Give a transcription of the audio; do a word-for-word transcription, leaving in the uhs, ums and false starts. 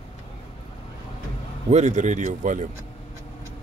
Where is the radio volume?